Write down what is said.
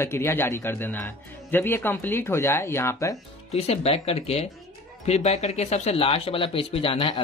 प्रक्रिया जारी कर देना है। जब ये कंप्लीट हो जाए यहाँ पर तो इसे बैक करके, फिर बैक करके सबसे लास्ट वाला पेज पे जाना है।